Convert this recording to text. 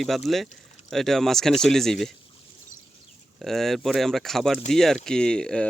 বাঁধলে এটা মাঝখানে চলে যাইবে। এরপরে আমরা খাবার দিয়ে আর কি।